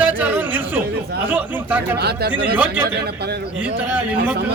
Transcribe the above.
ನಿಲ್ಸು, ಅದು ನಿನ್ ತಾಕತ್ತು, ನಿನ್ನ ಯೋಗ್ಯತೆ. ಈ ತರ ಹೆಣ್ಮಕ್ಳು.